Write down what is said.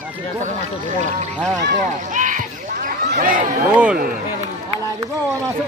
Gol. Lagi gol masuk.